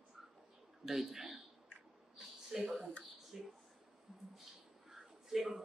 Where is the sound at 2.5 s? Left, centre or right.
Centre.